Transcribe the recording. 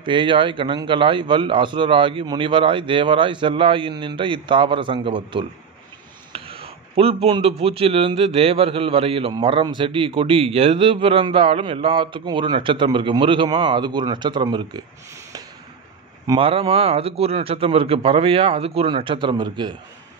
பேயாய் கணங்களாய் வல் அசுரராகி முனிவராய் தேவராய் செல்லாயின் நின்ற இத்தாவர சங்கமத்துள். புல் பூண்டு பூச்சியிலிருந்து தேவர்கள் வரையிலும் மரம் செடி கொடி எது பிறந்தாலும் எல்லாத்துக்கும் ஒரு நட்சத்திரம் இருக்குது. மிருகமா அதுக்கு ஒரு நட்சத்திரம் இருக்குது, மரமா அதுக்கு ஒரு நட்சத்திரம் இருக்குது, பறவையா அதுக்கு ஒரு நட்சத்திரம் இருக்குது.